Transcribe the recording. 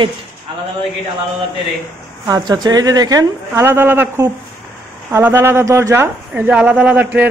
আলাদা আলাদা গেট, আলাদা আলাদা ট্রে। আচ্ছা আচ্ছা, এই যে দেখেন আলাদা আলাদা খুব আলাদা আলাদা দরজা, এই যে আলাদা আলাদা ট্রে।